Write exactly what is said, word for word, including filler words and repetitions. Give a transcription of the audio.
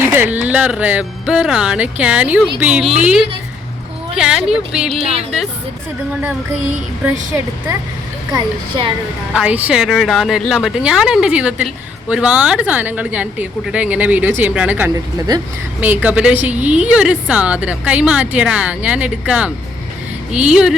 ഇതെല്ലാം റബ്ബറാണ്. Can you believe can you believe this? ഇതും കൊണ്ട് നമുക്ക് ഈ ബ്രഷ് എടുത്ത് കൈ ഷാഡോ ഇടാം. I shadow ഇടാനെല്ലാം പറ്റും. ഞാൻ എന്റെ ജീവിതത്തിൽ ഒരുപാട് സാധനങ്ങൾ ഞാൻ ടീ കുട്ടിയുടെ ഇങ്ങനെ വീഡിയോ ചെയ്യുമ്പോഴാണ് കണ്ടിട്ടുള്ളത് മേക്കപ്പിൽ. പക്ഷേ ഈ ഒരു സാധനം, കൈ മാറ്റിയടാ, ഞാൻ എടുക്കാം. ഈ ഒരു.